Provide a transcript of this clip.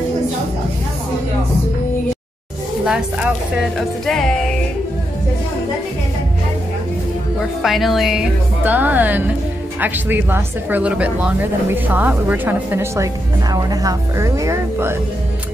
Last outfit of the day. We're finally done. Actually lasted for a little bit longer than we thought. We were trying to finish like an hour and a half earlier, but